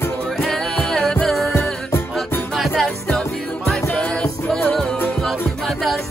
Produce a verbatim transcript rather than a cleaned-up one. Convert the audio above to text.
Forever. I'll do my best, I'll do my best, whoa, I'll do my best.